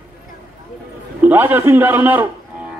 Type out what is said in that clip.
రాజాసింగ్ గారు ఉన్నారు.